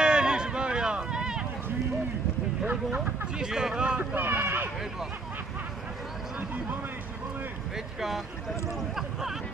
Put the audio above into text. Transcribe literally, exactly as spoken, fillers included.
Ježišmaria! Čistá bránka. Vedľa. Peťka.